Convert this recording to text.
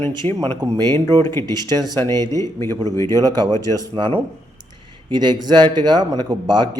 నుంచి మనకు మెయిన్ రోడ్కి డిస్టెన్స్ అనేది మీకు ఇప్పుడు వీడియోలో కవర్ చేస్తున్నాను. ఇది ఎగ్జాక్ట్గా మనకు భాగ్య.